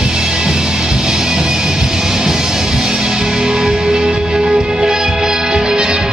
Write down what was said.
(no speech)